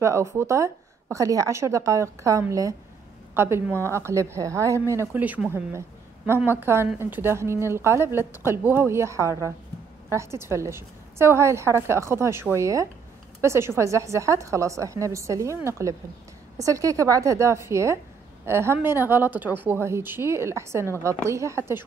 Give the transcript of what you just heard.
أو فوطة واخليها 10 دقايق كاملة قبل ما اقلبها. هاي همينة كلش مهمة، مهما كان انتو داهنين القالب لا تقلبوها وهي حارة، راح تتفلش. سوي هاي الحركة، اخذها شوية بس اشوفها زحزحت، خلاص إحنا بالسليم نقلبها. بس الكيكة بعدها دافية، همينة غلط تعوفوها هيجي، الأحسن نغطيها حتى.